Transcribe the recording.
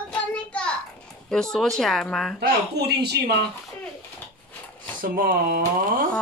那个有锁起来吗？它有固定器吗？嗯。什么？